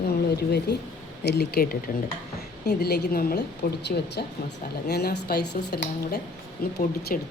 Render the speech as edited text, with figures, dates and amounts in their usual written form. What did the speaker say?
നമ്മളൊരു വരി നെല്ലിക്ക ഇട്ടിട്ടുണ്ട്. ഇനി ഇതിലേക്ക് നമ്മൾ പൊടിച്ചു വെച്ച മസാല, ഞാൻ ആ സ്പൈസസ് എല്ലാം കൂടെ ഒന്ന് പൊടിച്ചെടുത്ത്.